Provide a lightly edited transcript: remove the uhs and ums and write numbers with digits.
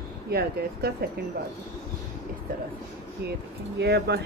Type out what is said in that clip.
ये आ गया इसका सेकंड बाजू इस तरह से। ये देखें, ये अब।